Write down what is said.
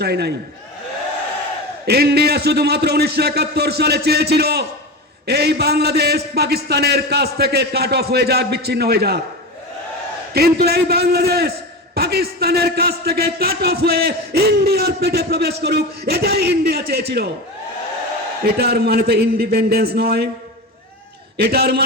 চায় নাই। ইন্ডিয়া শুধুমাত্র 1971 সালে চেয়েছিল এই বাংলাদেশ পাকিস্তানের কাছ থেকে কাট অফ হয়ে যাক, বিচ্ছিন্ন হয়ে যাক। কিন্তু এই বাংলাদেশ পাকিস্তানের কাছ থেকে কাট অফ হয়ে ইন্ডিয়ার পেটে প্রবেশ করুক, এটাই ইন্ডিয়া চেয়েছিল। এটার মানে তো ইন্ডিপেন্ডেন্স নয়, এটার মানে।